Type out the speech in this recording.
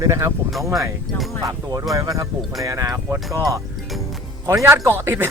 ด้วยนะครับ ผมน้องใหม่ น้องใหม่ ฝากตัวด้วยว่าถ้าปลูกในอนาคตก็ ขออนุญาตเกาะติดไป